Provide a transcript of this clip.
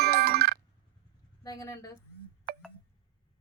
ഇതെങ്ങനെയുണ്ട്?